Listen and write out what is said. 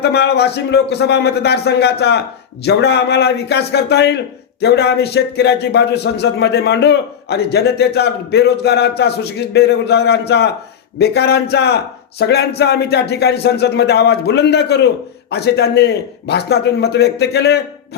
यवतमाळ वाशिम लोकसभा मतदारसंघाचा जेवढा आम्हाला विकास करता येईल तेवढा आम्ही शेतकऱ्याची बाजू संसदमध्ये मांडू आणि जनतेचा, बेरोजगारांचा, सुशिक्षित बेरोजगारांचा, बेकारांचा, सगळ्यांचा आम्ही त्या ठिकाणी संसदमध्ये आवाज बुलंद करू, असे त्यांनी भाषणातून मत व्यक्त केले.